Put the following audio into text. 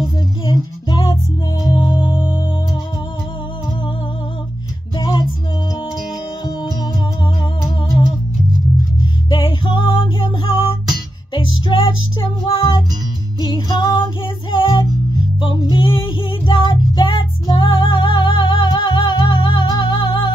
Again. That's love. That's love. They hung him high, they stretched him wide. He hung his head, for me he died. That's love.